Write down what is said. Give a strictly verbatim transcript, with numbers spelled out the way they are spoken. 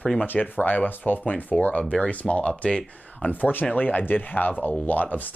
Pretty much it for i O S twelve point four, a very small update. Unfortunately, I did have a lot of stuff.